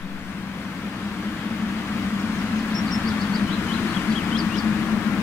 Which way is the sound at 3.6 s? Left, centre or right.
Left.